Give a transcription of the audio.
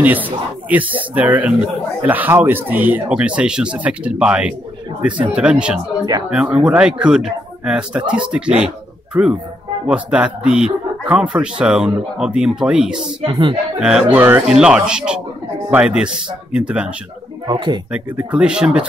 Is there an, how is the organizations affected by this intervention? And what I could statistically prove was that the comfort zone of the employees were enlarged by this intervention. Like the collision between